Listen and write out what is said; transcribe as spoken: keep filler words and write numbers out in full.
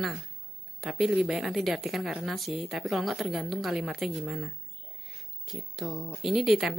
Tapi lebih baik nanti diartikan karena sih. Tapi kalau nggak, tergantung kalimatnya gimana. Gitu. Ini ditempel.